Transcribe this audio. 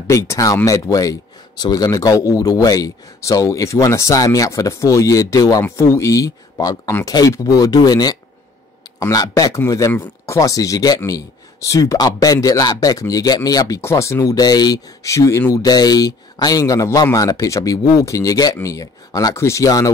Big Town Medway. So we're going to go all the way. So if you want to sign me up for the 4-year deal, I'm 40, but I'm capable of doing it. I'm like Beckham with them crosses, you get me? Super, I bend it like Beckham, you get me? I'll be crossing all day, shooting all day. I ain't going to run around the pitch, I'll be walking, you get me? I'm like Cristiano.